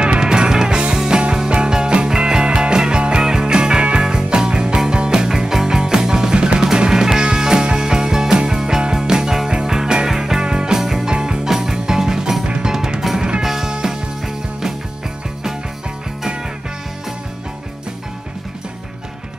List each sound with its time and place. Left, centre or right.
0.0 s music: right
10.8 s music: centre
11.1 s music: right
12.4 s music: right
13.0 s music: centre